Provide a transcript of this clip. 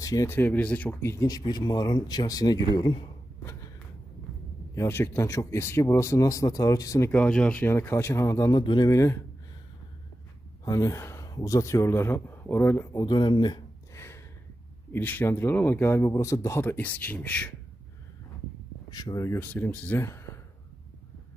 Yine Tebriz'de çok ilginç bir mağaranın içerisine giriyorum. Gerçekten çok eski. Burası aslında tarihçisini Gacar, yani Kaçar Hanedanlığı dönemini hani uzatıyorlar. O dönemle ilişkilendiriyorlar ama galiba burası daha da eskiymiş. Şöyle göstereyim size.